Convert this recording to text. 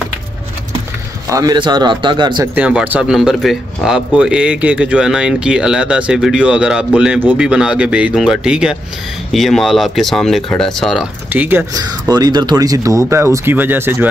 आप मेरे साथ राब्ता कर सकते हैं व्हाट्सएप नंबर पे। आपको एक एक जो है ना इनकी अलहदा से वीडियो अगर आप बोलें वो भी बना के भेज दूंगा, ठीक है। ये माल आपके सामने खड़ा है सारा, ठीक है। और इधर थोड़ी सी धूप है, उसकी वजह से जो है।